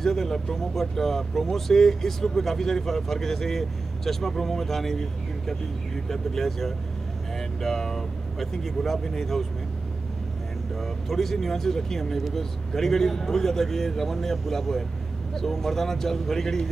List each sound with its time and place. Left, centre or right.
0.0 s speech: centre
10.8 s speech: centre